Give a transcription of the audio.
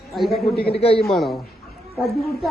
IB കുട്ടിക്കിന്റെ കൈമാണോ? കജ്ജി.